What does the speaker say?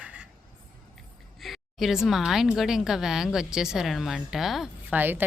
ఈరోజు మా ఆయన కూడా ఇంకా వ్యాంగ్ వచ్చేసారనమాట. 5:30.